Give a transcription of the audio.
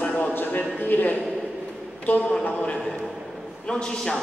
Roccia per dire torno all'amore vero. Non ci siamo.